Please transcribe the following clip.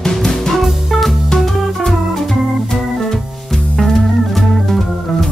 (no speech)